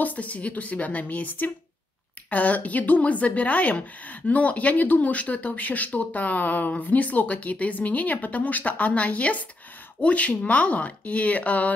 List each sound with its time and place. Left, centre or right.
0.0 s speech: left